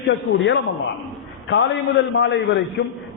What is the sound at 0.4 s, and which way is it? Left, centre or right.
Speech, left.